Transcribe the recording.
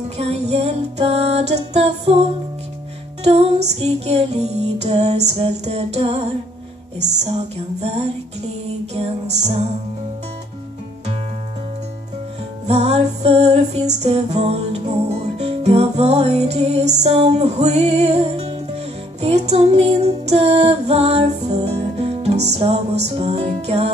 Kan hjälpa detta folk? De skriker, lider, svälter, dör. Är sagan verkligen sann? Varför finns det våld, mor? Ja, vad är det som sker? Vet de inte varför de slag och sparkar?